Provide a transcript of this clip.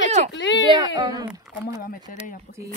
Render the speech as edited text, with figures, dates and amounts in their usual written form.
Vieja, ¿cómo se va a meter ella? Pues sí.